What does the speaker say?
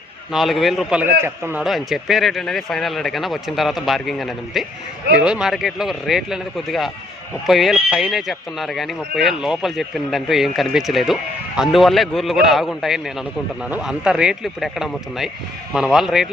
4,000 రూపాయలుగా చెప్తున్నాడు. అని చెప్పే రేట్ అనేది ఫైనల్ రేట్ కన్నా వచ్చిన తర్వాత బార్గింగ్ అనేది ఉంది. ఈరోజు మార్కెట్లో రేట్లు అనేది కొద్దిగా 30,000 పైనే చెప్తున్నారు, కానీ 30,000 లోపల చెప్పిందంటూ ఏం కనిపించలేదు. అందువల్లే గూర్లు కూడా ఆగుంటాయని నేను అనుకుంటున్నాను. అంత రేట్లు ఇప్పుడు ఎక్కడ అమ్ముతున్నాయి మన వాళ్ళ రేట్లు?